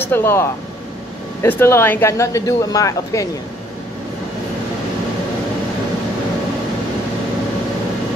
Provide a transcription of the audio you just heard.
The law. It's the law. Ain't got nothing to do with my opinion.